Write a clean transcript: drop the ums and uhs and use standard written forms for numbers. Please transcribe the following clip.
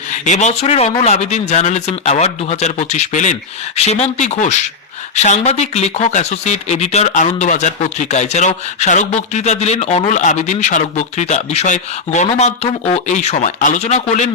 এবছরের অনল Abedin journalism award 2025 পেলেন সেমন্তী ঘোষ, সাংবাদিক, লেখক, অ্যাসোসিয়েট এডিটর, আনন্দবাজার পত্রিকা। এছাড়াও স্মারক বক্তৃতা দিলেন অনল আবেদিন। স্মারক বক্তৃতা বিষয় গণমাধ্যম ও এই সময় আলোচনা করলেন।